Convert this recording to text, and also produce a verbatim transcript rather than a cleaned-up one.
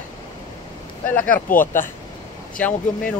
Bella carpotta, siamo più o meno.